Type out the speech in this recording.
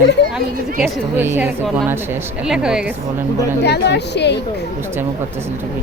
আমি যদি ক্যাশে হয়ে গেছে, গোনা শেষ। এখন বলেন বলেন দেখি, দুষ্টামি করতেছেন।